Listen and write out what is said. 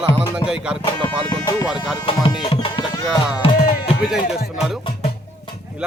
ఆనందంగా ఈ కార్యక్రమంలో పాల్గొంటూ వారి కార్యక్రమాన్ని చక్కగా దిగ్విజయం చేస్తున్నారు. ఇలా.